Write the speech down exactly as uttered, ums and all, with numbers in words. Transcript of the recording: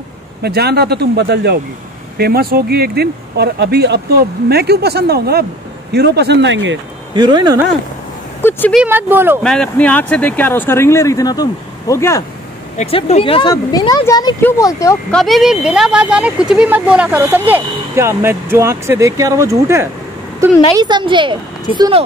मैं जान रहा था तुम बदल जाओगी, फेमस होगी एक दिन। और अभी अब तो मैं क्यों पसंद आऊंगा, अब हीरो पसंद आएंगे, हीरोइन हो ना। कुछ भी मत बोलो। मैं अपनी आंख से देख के आ रहा हूँ, उसका रिंग ले रही थी ना तुम, हो गया एक्सेप्ट हो गया सब। बिना जाने क्यों बोलते हो? कभी भी बिना बात जाने कुछ भी मत बोला करो, समझे? क्या मैं जो आंख से देख के आ रहा हूँ वो झूठ है? तुम नहीं समझे। सुनो।